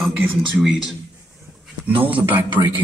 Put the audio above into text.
Are given to eat, nor the backbreaking.